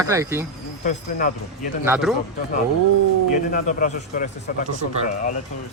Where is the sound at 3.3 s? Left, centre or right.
Left.